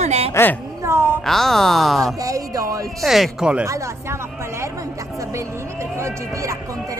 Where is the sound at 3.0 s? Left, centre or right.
Centre.